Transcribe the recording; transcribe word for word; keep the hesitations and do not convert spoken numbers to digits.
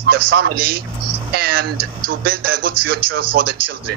the family and to build a good future for the children.